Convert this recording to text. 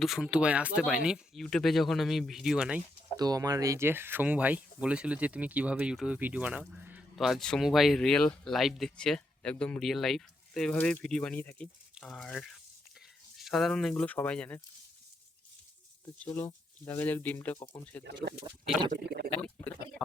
সন্তু ভাই আসতে পারেনি। ইউটিউবে যখন আমি ভিডিও বানাই, তো আমার এই যে সমু ভাই বলেছিল যে তুমি কিভাবে ইউটিউবে ভিডিও বানাও। তো আজ সমু ভাই রিয়েল লাইফ দেখছে, একদম রিয়েল লাইফ। তো এভাবে ভিডিও বানিয়ে থাকি, আর সাধারণ এগুলো সবাই জানে। তো চলো দেখা যাক ডিমটা কখন সেদ্ধ।